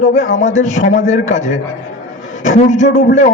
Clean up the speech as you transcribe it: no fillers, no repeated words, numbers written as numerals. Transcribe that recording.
হবে আমাদের সমাজের কাজে। সূর্য ডুবলে।